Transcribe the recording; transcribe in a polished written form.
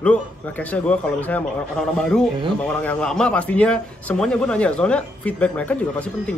Lu nge-castnya gue kalau misalnya sama orang-orang baru, sama orang yang lama pastinya semuanya gue nanya, soalnya feedback mereka juga pasti penting.